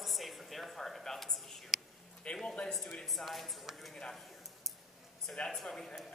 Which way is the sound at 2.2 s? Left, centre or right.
Left.